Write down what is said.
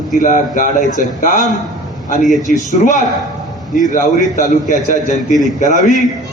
तिला गाडायचं काम आणि याची सुरुवात ही राहुरी तालुक्याच्या जनतेने करावी.